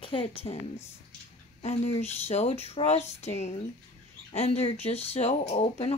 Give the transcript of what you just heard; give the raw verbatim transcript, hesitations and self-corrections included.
Kittens. And they're so trusting. And they're just so open.